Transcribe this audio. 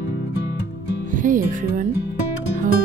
Hey everyone, how are